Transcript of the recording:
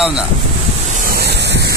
Равна.